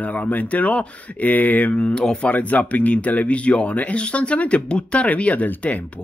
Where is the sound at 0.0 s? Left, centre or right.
Left.